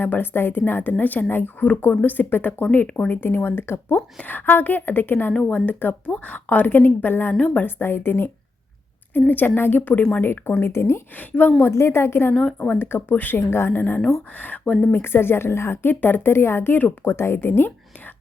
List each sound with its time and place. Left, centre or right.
0.0 s a woman's voice: left
3.1 s a woman's voice: left
7.3 s a woman's voice: left
7.8 s a woman's voice: left
10.2 s a woman's voice: left
11.2 s a woman's voice: left
11.6 s a woman's voice: left
12.3 s speech: centre
12.5 s a woman's voice: left
15.0 s a woman's voice: left